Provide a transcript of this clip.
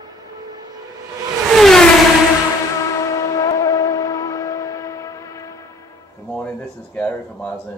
Good morning, this is Gary from Ozlyn.